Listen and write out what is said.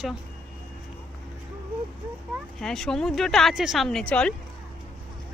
হ্যাঁ, সমুদ্রটা আছে সামনে, চল।